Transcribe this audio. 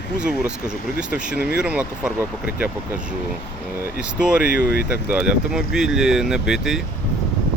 Кузову розкажу, пройдусь товщиноміром, лакофарбове покриття покажу, історію і так далі. Автомобіль не битий.